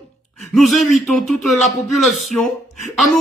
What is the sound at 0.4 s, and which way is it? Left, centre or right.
A man's voice, centre.